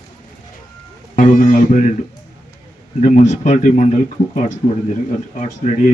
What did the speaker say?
642 అంటే municipality మండల్కు cards ఇవ్వడం జరిగింది. అంటే కార్డ్స్ రెడీ.